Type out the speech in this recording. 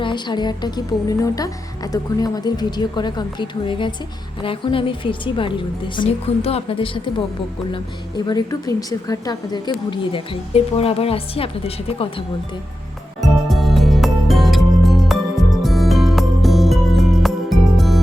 প্রায় 8:30 কি 8:45, এতক্ষণে আমাদের ভিডিও করা কমপ্লিট হয়ে গেছে। আর এখন আমি ফিরছি বাড়ির উদ্দেশ্যে। অনেকক্ষণ তো আপনাদের সাথে বক বক করলাম, এবার একটু প্রিন্সেপ ঘাটটা আপনাদেরকে ঘুরিয়ে দেখাই। এরপর আবার আসছি আপনাদের সাথে কথা বলতে।